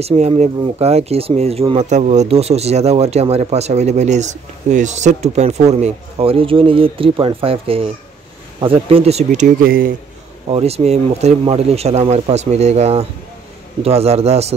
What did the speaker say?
इसमें हमने कहा कि इसमें जो मतलब 200 से ज़्यादा वैरायटी हमारे पास अवेलेबल है सिर्फ 2.4 में, और ये जो है ना ये 3.5 के हैं, मतलब 3500 BTU के हैं। और इसमें मुख्तलिफ मॉडल इंशाल्लाह हमारे पास मिलेगा 2010,